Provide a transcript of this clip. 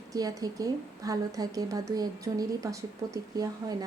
থেকে ভালো থাকে বা দু একজনেরই পার্শ্ব প্রতিক্রিয়া হয় না।